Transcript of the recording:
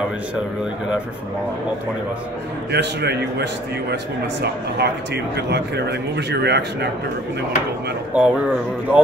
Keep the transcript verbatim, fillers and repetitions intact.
We just had a really good effort from all, all twenty of us. Yesterday, you wished the U S women's hockey team good luck and everything. What was your reaction after when they won a gold medal? Oh, we were, we were all.